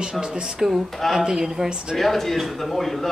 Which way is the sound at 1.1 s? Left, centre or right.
Centre.